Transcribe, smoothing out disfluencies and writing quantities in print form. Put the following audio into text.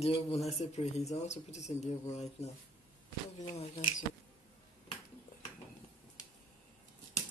The oven, I say preheat. I want to put it in the oven right now.